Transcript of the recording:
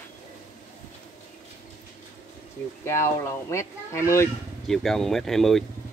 Chiều cao là 1m20. Chiều cao 1m20.